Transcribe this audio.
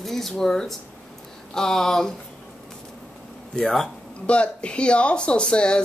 These words. Yeah. But he also says.